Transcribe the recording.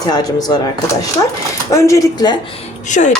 İhtiyacımız var arkadaşlar. Öncelikle şöyle.